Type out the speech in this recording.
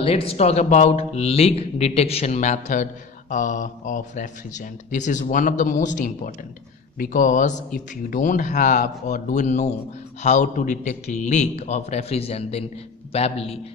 Let's talk about leak detection method of refrigerant. This is one of the most important, because if you don't have or don't know how to detect leak of refrigerant, then probably